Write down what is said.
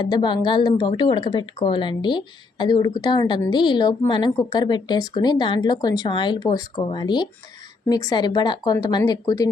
పెద్ద బంగాళదుంప ఒకటి ఉడకబెట్టుకోవాలండి. అది ఉడుకుతూ ఉంటుంది. ఈలోపు మనం కుక్కర్ పెట్టేసుకుని దాంట్లో కొంచెం ఆయిల్ పోసుకోవాలి. మీకు సరిపడా, కొంతమంది ఎక్కువ.